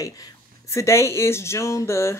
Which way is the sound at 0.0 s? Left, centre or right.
Left.